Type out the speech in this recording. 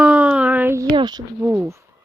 А, я ж тут був.